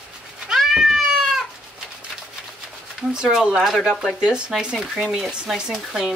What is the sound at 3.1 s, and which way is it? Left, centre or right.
Speech, centre.